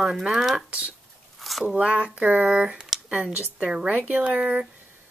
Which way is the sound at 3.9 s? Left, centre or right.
Right.